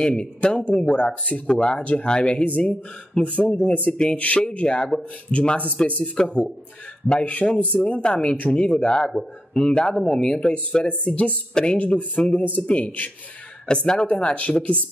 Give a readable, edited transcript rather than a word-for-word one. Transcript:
M tampa um buraco circular de raio Rzinho no fundo de um recipiente cheio de água de massa específica Ρ. Baixando-se lentamente o nível da água, num dado momento a esfera se desprende do fundo do recipiente. Assinale a alternativa que